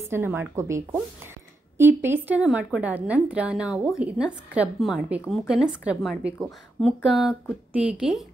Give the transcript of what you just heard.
ಪೇಸ್ಟನ್ನು ಮಾಡ್ಕೋಬೇಕು. ಈ ಪೇಸ್ಟನ್ನು ಮಾಡ್ಕೊಂಡಾದ ನಂತರ ನಾವು ಇದನ್ನ ಸ್ಕ್ರಬ್ ಮಾಡಬೇಕು, ಮುಖನ ಸ್ಕ್ರಬ್ ಮಾಡಬೇಕು. ಮುಖ, ಕುತ್ತಿಗೆ.